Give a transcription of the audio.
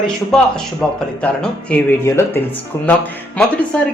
శుభ అశుభ ఫలితాలను ఈ వీడియోలో తెలుసుకుందాం. మొదటిసారి.